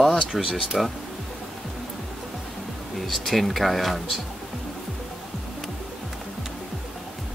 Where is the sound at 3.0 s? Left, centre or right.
Centre.